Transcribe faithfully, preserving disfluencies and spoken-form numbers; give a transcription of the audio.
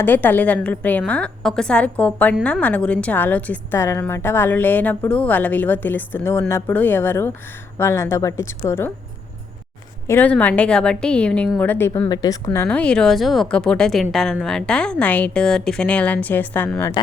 అదే తల్లిదండ్రుల ప్రేమ. ఒకసారి కోపడినా మన గురించి ఆలోచిస్తారనమాట. వాళ్ళు లేనప్పుడు వాళ్ళ విలువ తెలుస్తుంది, ఉన్నప్పుడు ఎవరు వాళ్ళంతా పట్టించుకోరు. ఈరోజు మండే కాబట్టి ఈవినింగ్ కూడా దీపం పెట్టేసుకున్నాను. ఈరోజు ఒక్క పూటే తింటానమాట. నైట్ టిఫిన్ ఎలా చేస్తాను అనమాట.